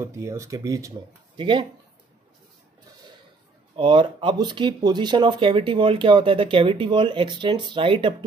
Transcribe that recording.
होती है उसके बीच में, ठीक है। और अब उसकी position of cavity wall क्या होता है, the cavity wall extends right up to